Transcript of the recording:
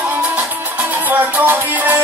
Fă bine.